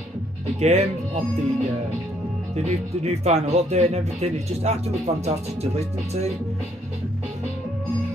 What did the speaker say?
game, of the new final update and everything. It's just absolutely fantastic to listen to.